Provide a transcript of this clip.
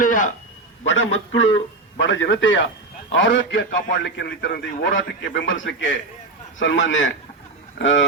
ಜಿಲ್ಲೆಯ ಬಡ ಮಕ್ಕಳು, ಬಡ ಜನತೆಯ ಆರೋಗ್ಯ ಕಾಪಾಡಲಿಕ್ಕೆ ನಡೀತಾರಂತೆ ಈ ಹೋರಾಟಕ್ಕೆ ಬೆಂಬಲಿಸಲಿಕ್ಕೆ ಸನ್ಮಾನ್ಯ.